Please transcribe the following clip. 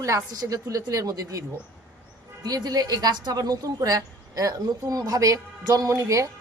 আছে সেগুলো তুলে তুলে এর মধ্যে দিয়ে দিব। দিয়ে দিলে এই গাছটা আবার নতুন করে নতুনভাবে জন্ম নিবে।